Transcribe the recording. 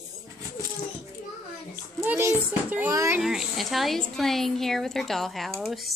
What is the three? All right, Natalia's playing here with her dollhouse.